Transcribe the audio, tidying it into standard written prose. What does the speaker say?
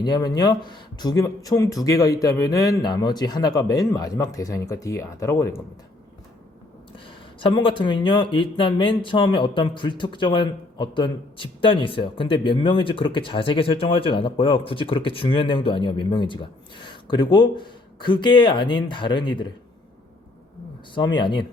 왜냐하면요, 두 개, 총 두 개가 있다면은 나머지 하나가 맨 마지막 대상이니까 the other라고 된 겁니다. 3번 같은 경우는요, 일단 맨 처음에 어떤 불특정한 어떤 집단이 있어요. 근데 몇 명인지 그렇게 자세하게 설정하지 않았고요. 굳이 그렇게 중요한 내용도 아니에요. 몇 명인지가. 그리고 그게 아닌 다른 이들, some이 아닌.